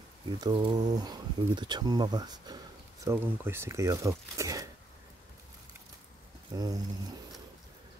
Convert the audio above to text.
여기도 천마가 썩은 거 있으니까 6개.